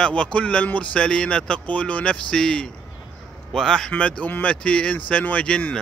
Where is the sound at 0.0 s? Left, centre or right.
Centre.